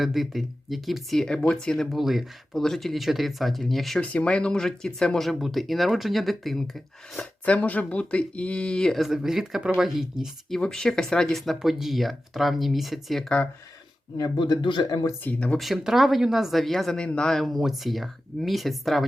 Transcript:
Зарядити, які б ці емоції не були, положительні чи отрицательні. Якщо в сімейному житті, це може бути і народження дитинки, це може бути і звістка про вагітність, і взагалі якась радісна подія в травні місяці, яка буде дуже емоційна. В общем, травень у нас зав'язаний на емоціях. Місяць травень.